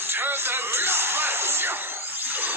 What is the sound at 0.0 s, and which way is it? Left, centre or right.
Speech, right.